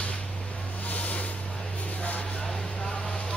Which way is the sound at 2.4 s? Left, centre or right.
Centre.